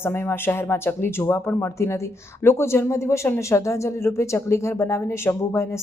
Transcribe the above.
સમયમાં શહેરમાં ચકલી જોવા પણ મળતી નથી. લોકો જન્મદિવસ અને શ્રદ્ધાંજલિ રૂપે ચકલી ઘર બનાવીને શંભુભાઈને.